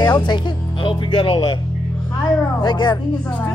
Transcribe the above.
I'll take it. I hope you got all that. Jairo, I think is our